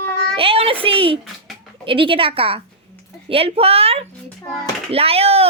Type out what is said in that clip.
এই অনুশ্রী, এদিকে তাকা। L for lion.